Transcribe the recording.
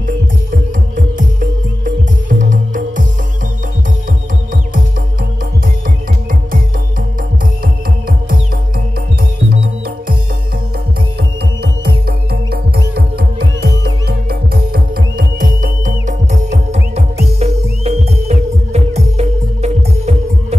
(no speech)